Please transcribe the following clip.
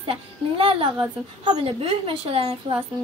isə minlərlə ağacın, habelə böyük meşələrin xilasını.